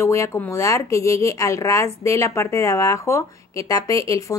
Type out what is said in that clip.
Lo voy a acomodar que llegue al ras de la parte de abajo, que tape el fondo.